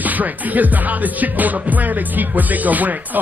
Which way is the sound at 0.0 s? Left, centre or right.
Right.